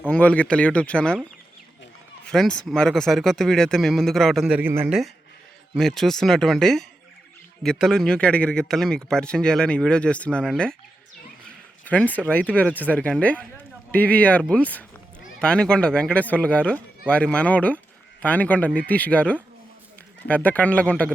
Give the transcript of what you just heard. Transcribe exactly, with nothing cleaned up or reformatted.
ఒంగోలు గిత్తలు YouTube channel. Friends, మరొక సరికొత్త వీడియో అయితే మీ ముందుకు రావడం జరిగిందండి. మీరు చూస్తున్నటువంటి గిత్తలు న్యూ కేటగిరీ గిత్తల్ని మీకు పరిచయం చేయాలని ఈ వీడియో చేస్తున్నానండి. ఫ్రెండ్స్, రైతు పేరు వచ్చేసరికి అండి టీవీఆర్ బుల్స్ తానికొండ వెంకటేశ్వర్లు గారు, వారి మనవడు తానికొండ నితీష్ గారు, పెద్ద కండ్లగుంట.